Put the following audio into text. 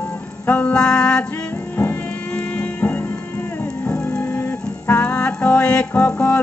空中たとえ心。